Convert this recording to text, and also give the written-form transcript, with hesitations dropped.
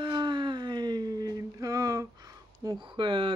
Oh, un